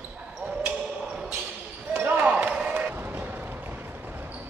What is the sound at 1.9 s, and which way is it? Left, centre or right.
Basketball bounce, right.